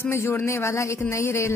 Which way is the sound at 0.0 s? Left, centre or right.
Left.